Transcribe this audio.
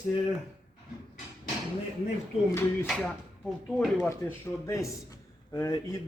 Не втомлююся повторювати, що десь і